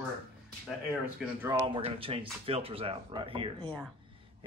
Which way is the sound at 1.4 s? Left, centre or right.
Centre.